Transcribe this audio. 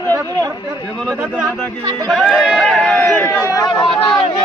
జై బోలో దుర్గా మాతాకి.